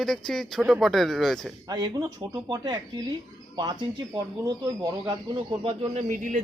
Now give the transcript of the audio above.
দেখছি ছোট পটের রয়েছে। আর এগুলো ছোট পটে অ্যাকচুয়ালি 5 ইঞ্চি পটগুলো তো ওই বড় গাছগুলো করবার জন্য মিডিলে।